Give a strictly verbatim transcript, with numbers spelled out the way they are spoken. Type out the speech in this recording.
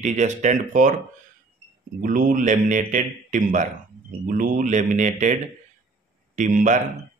It is stand for glue laminated timber, glue laminated timber.